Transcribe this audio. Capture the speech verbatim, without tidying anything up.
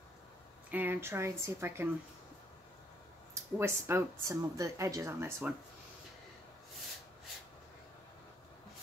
And try and see if I can wisp out some of the edges on this one.